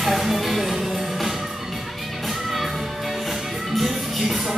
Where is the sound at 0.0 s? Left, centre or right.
Centre.